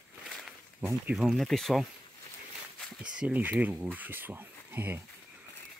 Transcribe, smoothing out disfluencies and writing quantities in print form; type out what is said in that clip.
Vamos que vamos, né, pessoal? Vai ser ligeiro hoje, pessoal. É.